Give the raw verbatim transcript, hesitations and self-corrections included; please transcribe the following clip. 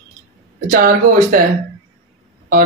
अचार गोश्त है। और।